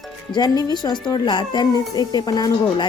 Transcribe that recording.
ज्यांनी विश्वास तोडला त्यांनीच एकटेपणा अनुभवला.